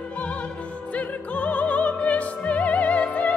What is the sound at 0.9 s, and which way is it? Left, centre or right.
Opera, left.